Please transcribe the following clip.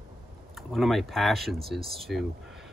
One of my passions is to